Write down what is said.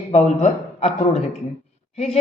बाऊलभर अक्रोड घेतले. हे जे.